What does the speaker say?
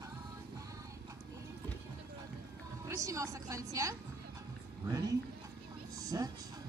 Prosimy o sekwencję. Ready, set.